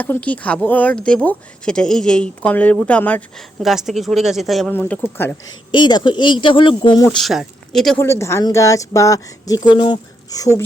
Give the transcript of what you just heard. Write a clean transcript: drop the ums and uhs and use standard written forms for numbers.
এখন কি খাবার দেবো সেটা, এই যে এই কমলা লেবুটা আমার গাছ থেকে ঝরে গেছে, তাই আমার মনটা খুব খারাপ। এই দেখো, এইটা হলো গোমট সার। এটা হলো ধান গাছ বা যে কোনো সবজি।